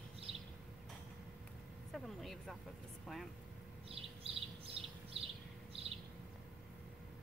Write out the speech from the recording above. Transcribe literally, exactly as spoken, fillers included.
Seven leaves off of this plant.